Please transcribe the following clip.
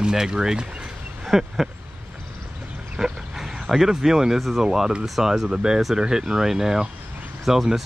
Ned rig. I get a feeling this is a lot of the size of the bass that are hitting right now, because I was missing.